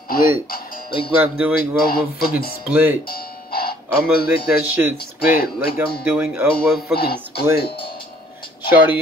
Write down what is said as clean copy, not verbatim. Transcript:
Split. Like I'm doing a fucking split. I'ma let that shit spit like I'm doing a fucking split. Shawty.